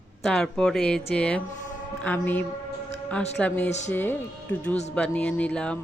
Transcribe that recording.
তারপর এই যে আমি আসলাম, এসে একটু জুস বানিয়ে নিলাম।